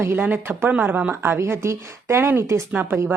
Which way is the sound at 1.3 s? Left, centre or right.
Right.